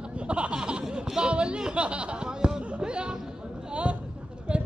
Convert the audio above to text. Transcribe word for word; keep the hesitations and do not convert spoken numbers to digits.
Bawal yun. Tama yun. Kaya, ah,